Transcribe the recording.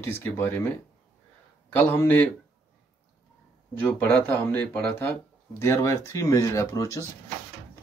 के बारे में। कल हमने जो पढ़ा था, हमने पढ़ा था there were three major approaches।